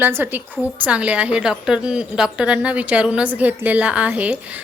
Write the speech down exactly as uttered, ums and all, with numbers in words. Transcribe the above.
मुलांसाठी खूप चांगले आहे. डॉक्टर डॉक्टरांना विचारूनच घेतलेला आहे.